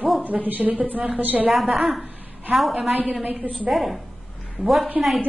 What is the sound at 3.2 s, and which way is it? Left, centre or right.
Speech, right.